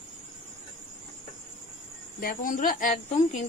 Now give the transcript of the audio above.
দেখো বন্ধুরা, একদম কিন্তু।